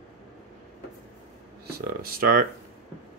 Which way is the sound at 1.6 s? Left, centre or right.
Right.